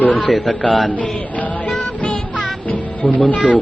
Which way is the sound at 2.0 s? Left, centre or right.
Left.